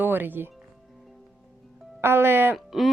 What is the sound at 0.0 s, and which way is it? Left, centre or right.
Speech, right.